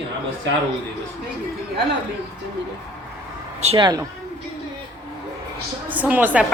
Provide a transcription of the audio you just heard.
હા, બસ ચાર હોવું જોઈએ બસ. થઈ ગયું, થઈ ગયું. હાલો બેન, જમી લો. ચાલો, સમોસા.